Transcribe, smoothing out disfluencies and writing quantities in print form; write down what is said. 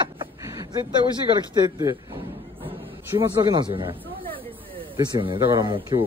絶対美味しいから来てって。週末だけなんですよね。そうなんです。ですよね。だからもう今日。